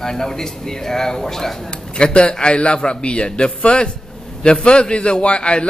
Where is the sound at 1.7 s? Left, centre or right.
Left.